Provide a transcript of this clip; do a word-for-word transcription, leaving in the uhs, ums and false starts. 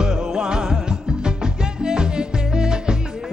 One.